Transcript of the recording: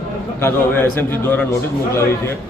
કાં તો હવે એસએમસી દ્વારા નોટિસ મોકલાવી છે.